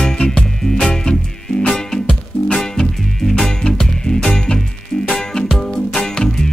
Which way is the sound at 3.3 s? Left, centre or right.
Centre.